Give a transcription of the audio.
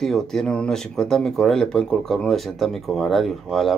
Tienen uno de 50 microfaradios, le pueden colocar uno de 60 microfaradios. Ojalá